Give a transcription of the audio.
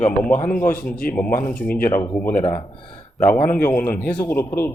뭐뭐 하는 것인지 뭐뭐 하는 중인지라고 구분해라 라고 하는 경우는 해석으로 풀어도.